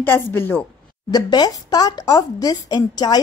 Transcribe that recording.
As below. The best part of this entire